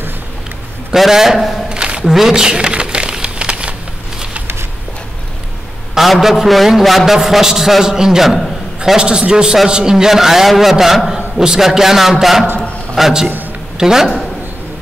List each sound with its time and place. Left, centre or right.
0.9 s a man's voice: centre
1.7 s a sound: centre
5.9 s a man's voice: centre
8.9 s a man's voice: centre